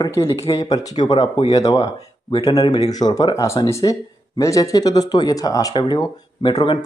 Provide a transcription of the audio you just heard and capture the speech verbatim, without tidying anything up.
की लिखी गई पर्ची के ऊपर आपको यह दवा veterinary medical store पर आसानी से मिल जाती है। तो दोस्तों ये था आज का वीडियो मेट्रोगन।